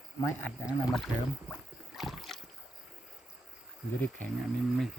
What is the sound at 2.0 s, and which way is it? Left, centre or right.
Rowboat, centre.